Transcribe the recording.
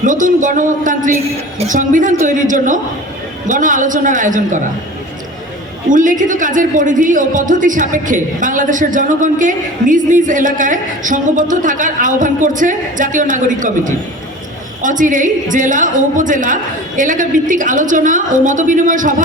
নতুন গণতান্ত্রিক সংবিধান তৈরির জন্য গণ আলোচনার আয়োজন করা। উল্লেখিত কাজের পরিধি ও পদ্ধতি সাপেক্ষে বাংলাদেশের জনগণকে নিজ নিজ এলাকায় সংঘবদ্ধ থাকার আহ্বান করছে জাতীয় নাগরিক কমিটি। অচিরেই জেলা ও উপজেলা এলাকা ভিত্তিক আলোচনা ও মতবিনিময় সভা।